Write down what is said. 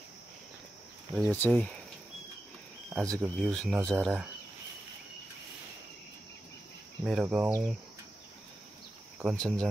र यो चाहिँ आजको भ्युज नजारा, मेरो गाउँ कञ्चनजङ्घा।